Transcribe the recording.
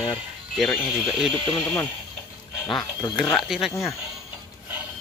T-Rexnya juga hidup teman-teman. Nah, bergerak T-Rexnya.